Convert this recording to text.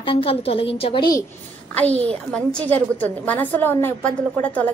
ఆటంకాలు తొలగించబడి అవి మంచి జరుగుతుంది. మనసులో ఉన్న ఇబ్బందులు కూడా.